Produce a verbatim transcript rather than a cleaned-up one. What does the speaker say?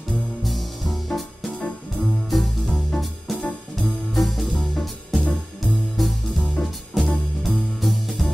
(no speech)